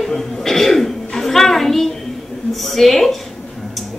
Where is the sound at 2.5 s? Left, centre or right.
Centre.